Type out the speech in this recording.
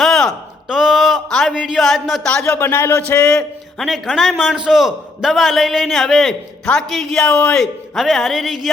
તો આ વિડીયો આજનો તાજો બનાવેલો છે અને ઘણા માણસો દવા લઈ લઈને હવે થાકી ગયા હોય, હવે હરેરી ગયા.